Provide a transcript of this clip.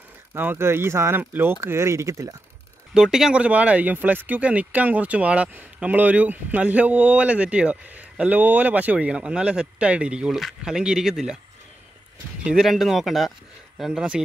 നമുക്ക് ഈ സാധനം ലോക്ക് കയറി ഇരിക്കത്തില്ല. ഇതൊട്ടിക്കാൻ കുറച്ച് പാടായിരിക്കും, ഫ്ലെക്സ് ക്യൂക്കെ നിൽക്കാൻ കുറച്ച് പാടാണ്. നമ്മളൊരു നല്ലപോലെ സെറ്റ് ചെയ്യണം, നല്ലപോലെ പശ ഒഴിക്കണം, എന്നാലേ സെറ്റായിട്ട് ഇരിക്കുകയുള്ളൂ, അല്ലെങ്കിൽ ഇരിക്കത്തില്ല. ഇത് രണ്ട് നോക്കണ്ട, രണ്ടെണ്ണം.